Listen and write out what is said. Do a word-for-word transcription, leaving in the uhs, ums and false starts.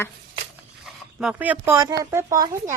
บอกพี่ปอเธอพี่ปอเฮ็ดหยัง